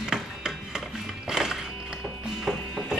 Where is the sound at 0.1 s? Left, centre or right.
Centre.